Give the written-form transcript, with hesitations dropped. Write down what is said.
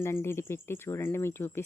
ఇది పెట్టి చూడండి, మీకు చూపిస్తాను.